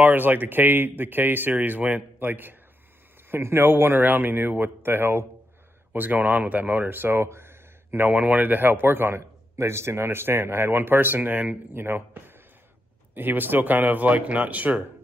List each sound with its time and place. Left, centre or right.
0.0 s a man's voice: right
5.9 s speech: right
7.2 s a sound: right
8.1 s a man's voice: right
11.7 s a man's voice: right